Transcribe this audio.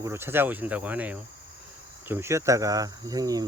찾아오신다고 하네요. 좀 쉬었다가 선생님.